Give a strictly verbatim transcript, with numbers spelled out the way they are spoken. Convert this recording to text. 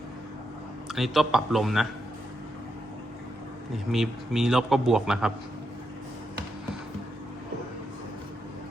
อันนี้ตัวปรับลมนะ นี่มีมีลบก็บวกนะครับ